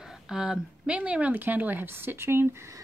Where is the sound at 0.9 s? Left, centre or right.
Right.